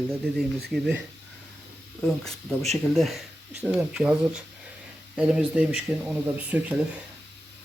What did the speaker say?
Dediğimiz gibi ön kısmı da bu şekilde. İşte dedim ki hazır elimizdeymişken onu da bir sökelim.